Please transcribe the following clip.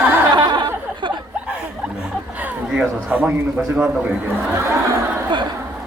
네. 여기가 저 자막 읽는 거 싫어한다고 얘기했어요.